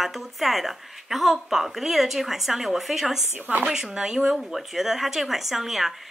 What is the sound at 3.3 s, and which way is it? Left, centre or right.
Speech, right.